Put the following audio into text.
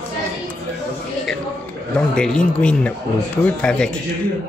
Donc des linguines au poulpe avec.